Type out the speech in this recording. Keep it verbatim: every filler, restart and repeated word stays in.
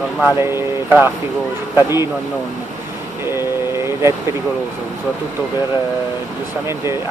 Normale traffico cittadino e non, eh, ed è pericoloso, soprattutto per, eh, giustamente.